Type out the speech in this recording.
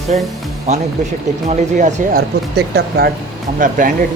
অনেক বেশি টেকনোলজি আছে, আর প্রত্যেকটা পার্ট আমরা ব্র্যান্ডেড।